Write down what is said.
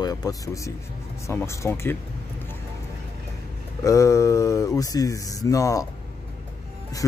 Y a pas de souci, ça marche tranquille. Aussi زدنا.